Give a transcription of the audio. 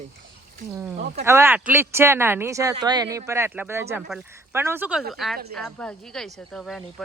હવે આટલી જ છે, નાની છે, તો એની પર આટલા બધા જામફળ. પણ હું શું કહું છું, આ ભાગી ગઈ છે, તો હવે એની પર.